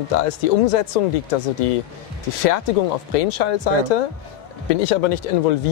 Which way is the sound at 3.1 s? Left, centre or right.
Left.